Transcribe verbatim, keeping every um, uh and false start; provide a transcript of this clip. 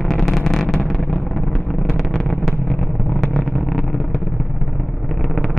(no speech)